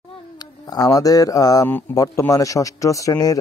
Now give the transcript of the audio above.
আমাদের বর্তমানে ষষ্ঠ শ্রেণীর।